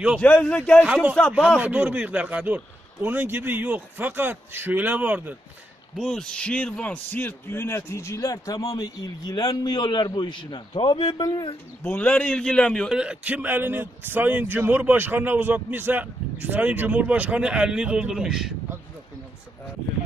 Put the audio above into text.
Yok. Cevizlik hiç kimse bakmıyor. Ama dur bir dakika dur. Onun gibi yok. Fakat şöyle vardır. Bu Şirvan, Siirt yöneticiler tamamı ilgilenmiyorlar bu işine. Tabii bilmiyorum. Bunlar ilgilenmiyor. Kim elini Sayın Cumhurbaşkanı'na uzatmışsa Sayın Cumhurbaşkanı elini doldurmuş.